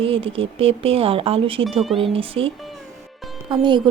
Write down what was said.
এদিকে পেঁপে আর আলু সিদ্ধ করে নিছি। আমি এগুলো।